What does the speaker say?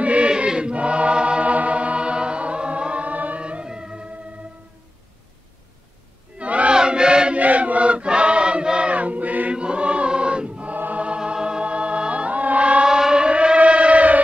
Namenye mukanga ngw'imuntu.